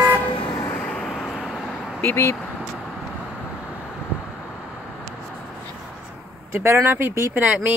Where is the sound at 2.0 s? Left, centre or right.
Left.